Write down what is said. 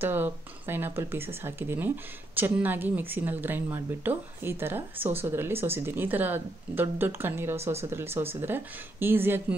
Pineapple pieces ಹಾಕಿದ್ದೀನಿ. ಚೆನ್ನಾಗಿ ಮಿಕ್ಸಿನಲ್ಲಿ grind ಮಾಡಿಬಿಟ್ಟು ಈ ಥರ ಸೋಸೋದ್ರಲ್ಲಿ ಸೋಸಿದ್ದೀನಿ. ಈ ಥರ ದೊಡ್ಡ ದೊಡ್ಡ ಕಣ್ಣಿರೋ ಸೋಸೋದ್ರಲ್ಲಿ ಸೋಸಿದ್ರೆ ಈಸಿಯಾಗಿ.